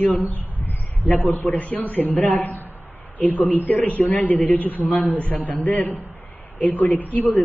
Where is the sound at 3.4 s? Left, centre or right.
Left.